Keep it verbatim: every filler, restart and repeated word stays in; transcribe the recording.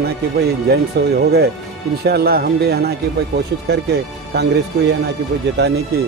ना कि भाई जेंट्स हो गए। इंशाअल्लाह हम भी है ना कि भाई कोशिश करके कांग्रेस को ही है ना कि भाई जिताने की।